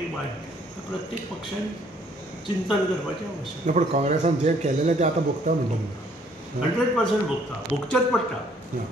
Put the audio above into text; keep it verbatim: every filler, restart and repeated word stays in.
भायर प्रत्येक पक्षान चिंतन करपाचें आवश्यक. ना, पूण काँग्रेसान जें केलेलें तें आतां भोगता म्हणटा तुमी. हंड्रेड पर्संट भोगता, भोगचेच पडटा.